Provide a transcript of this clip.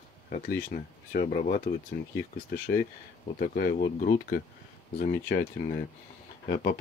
Отлично, все обрабатывается, никаких костышей. Вот такая вот грудка замечательная. По